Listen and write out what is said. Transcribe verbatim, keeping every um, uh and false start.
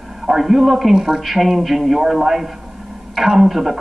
Are you looking for change in your life? Come to the